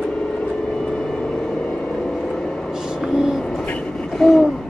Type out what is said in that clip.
4、5。